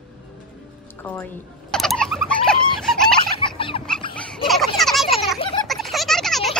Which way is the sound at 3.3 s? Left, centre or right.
Centre.